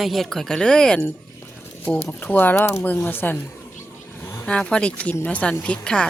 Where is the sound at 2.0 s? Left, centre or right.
Left.